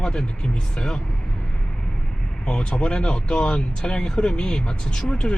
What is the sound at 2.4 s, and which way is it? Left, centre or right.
Speech, left.